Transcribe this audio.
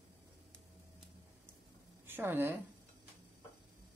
Şöyle.